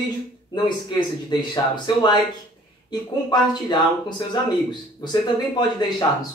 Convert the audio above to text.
Não esqueça de deixar o seu like e compartilhá-lo com seus amigos. Você também pode deixar nos